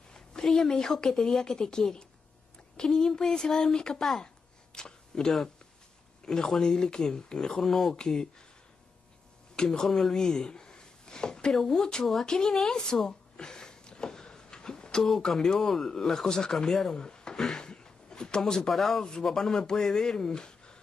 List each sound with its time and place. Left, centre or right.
0.1 s speech: centre
4.7 s a sound: centre
6.2 s speech: centre
8.1 s speech: centre
9.7 s speech: centre
10.5 s a sound: left
11.5 s speech: centre
12.7 s a sound: centre
15.0 s speech: centre
16.9 s a sound: left
18.4 s speech: centre
18.7 s speech: centre; by 20.8 s left